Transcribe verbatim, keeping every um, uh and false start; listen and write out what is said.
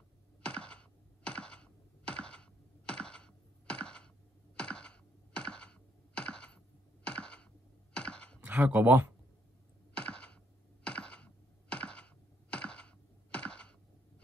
Hai quả bom.